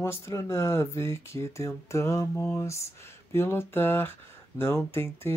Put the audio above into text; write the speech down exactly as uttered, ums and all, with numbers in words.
Astronave que tentamos pilotar não tem.